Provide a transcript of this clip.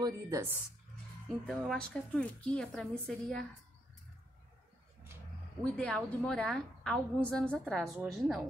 Floridas. Então eu acho que a Turquia para mim seria o ideal de morar há alguns anos atrás. Hoje não.